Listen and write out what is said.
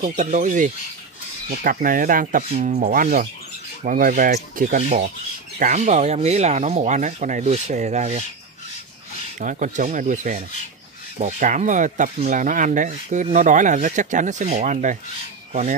Không tật lỗi gì. Một cặp này nó đang tập mổ ăn rồi. Mọi người về chỉ cần bỏ cám vào em nghĩ là nó mổ ăn đấy. Con này đuôi xòe ra kìa. Đấy, con trống này đuôi xòe này. Bỏ cám tập là nó ăn đấy. Cứ nó đói là nó chắc chắn nó sẽ mổ ăn đây. Còn